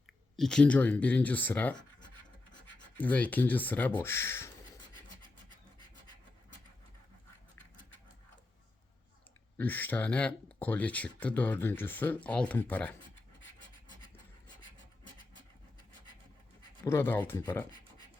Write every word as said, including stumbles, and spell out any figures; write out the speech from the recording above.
İkinci oyun birinci sıra ve ikinci sıra boş. Üç tane kolye çıktı. Dördüncüsü altın para. Burada altın para.